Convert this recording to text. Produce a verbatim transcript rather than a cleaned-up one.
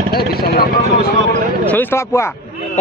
চল্লিছ টকা পোৱা।